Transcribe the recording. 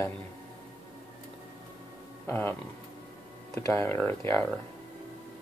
the diameter of the outer.